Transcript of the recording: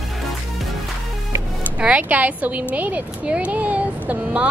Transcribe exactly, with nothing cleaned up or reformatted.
All right guys, so we made it. Here it is, the